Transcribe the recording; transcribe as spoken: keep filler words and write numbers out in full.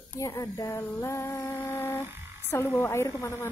Adalah selalu bawa air kemana-mana.